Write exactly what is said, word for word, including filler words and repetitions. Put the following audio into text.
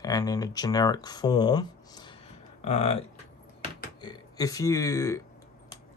And in a generic form. Uh, if you